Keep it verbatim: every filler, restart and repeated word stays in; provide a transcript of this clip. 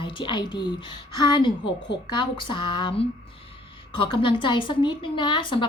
ที่ ไอ ดี ห้าหนึ่งหกหกเก้าหกสาม ขอกำลังใจสักนิดนึงนะสำหรับ